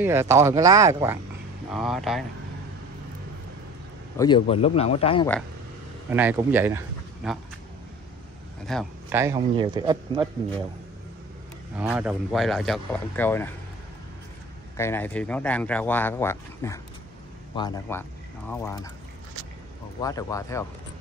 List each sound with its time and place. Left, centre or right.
0.0 s speech: centre
4.2 s speech: centre
6.0 s speech: centre
8.6 s speech: centre
9.2 s speech: centre
11.7 s speech: centre
14.8 s speech: centre
20.0 s speech: centre